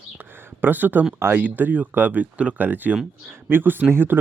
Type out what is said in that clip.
ప్రస్తుతం ఆ ఇద్దరి యొక్క వ్యక్తుల పరిచయం మీకు స్నేహితులు.